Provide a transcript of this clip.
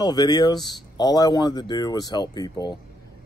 Videos, all I wanted to do was help people.